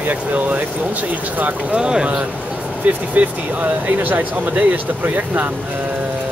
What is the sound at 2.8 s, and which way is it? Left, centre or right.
Speech, right.